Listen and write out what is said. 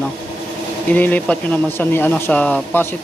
Ililipat nyo naman sa positive.